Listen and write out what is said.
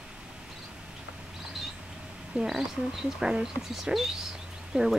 Here are some of his brothers and sisters. They're